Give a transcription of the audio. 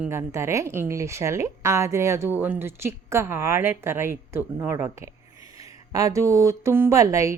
ಅಂತಾರೆ ಇಂಗ್ಲೀಷಲ್ಲಿ. ಆದರೆ ಅದು ಒಂದು ಚಿಕ್ಕ ಹಾಳೆ ಥರ ಇತ್ತು ನೋಡೋಕ್ಕೆ. ಅದು ತುಂಬ ಲೈಟ್.